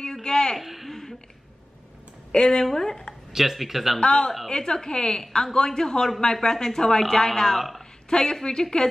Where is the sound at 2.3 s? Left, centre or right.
Left.